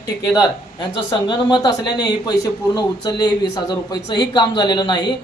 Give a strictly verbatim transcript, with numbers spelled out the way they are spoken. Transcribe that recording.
ठेकेदार यांचं संगनमत असल्याने हे पैसे पूर्ण उचलले. वीस हजार रुपयाचंही काम झालेलं नाही.